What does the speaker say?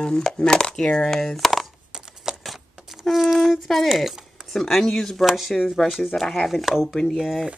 Mascaras. That's about it. Some unused brushes, brushes that I haven't opened yet.